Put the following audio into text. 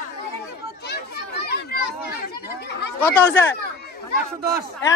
কত হয়েছে? 110।